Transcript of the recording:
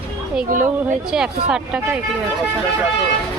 এগুলো হয়েছে 160 টাকা, এগুলো 160 টাকা।